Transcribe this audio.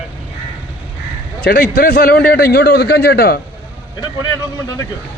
ചേട്ടാ, ഇത്രയും സ്ഥലമുണ്ട് ചേട്ടാ, ഇങ്ങോട്ട് ഒതുക്കാൻ ചേട്ടാ. എന്റെ പൊന്നിയേട്ടൊന്നും മിണ്ടാണ്ടിരിക്ക്.